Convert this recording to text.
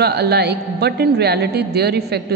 Alike, but in reality their effect.